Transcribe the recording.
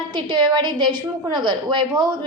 Titwewadi देशमुखनगर, Vaibhav.